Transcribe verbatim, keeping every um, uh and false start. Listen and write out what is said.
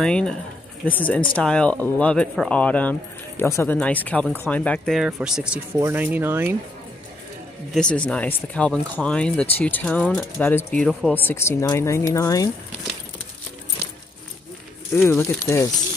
This is in style. Love it for autumn. You also have the nice Calvin Klein back there for sixty-four ninety-nine. This is nice. The Calvin Klein, the two-tone. That is beautiful. sixty-nine ninety-nine. Ooh, look at this.